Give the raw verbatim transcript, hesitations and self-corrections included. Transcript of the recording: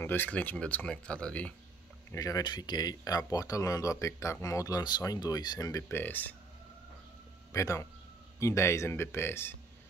Dois clientes meus desconectados ali. Eu já verifiquei, a porta LAN do A P que tá com modo LAN só em dois M B P S. Perdão, em dez M B P S.